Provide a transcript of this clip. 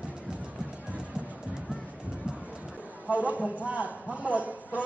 เคารพธงชาติทั้งหมด